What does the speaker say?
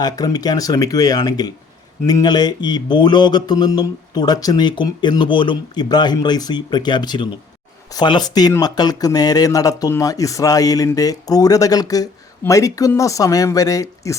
ആക്രമിക്കാൻ ശ്രമിക്കുകയാണെങ്കിൽ നിങ്ങളെ ഈ ഭൂലോകത്തു നിന്നും തുടച്ചു നീക്കും എന്നുപോലും ഇബ്രാഹിം റൈസി പ്രഖ്യാപിച്ചിരുന്നു. ഫലസ്തീൻ മക്കൾക്ക് നേരെ നടത്തുന്ന ഇസ്രായേലിന്റെ ക്രൂരതകൾക്ക് മരിക്കുന്ന സമയം വരെ.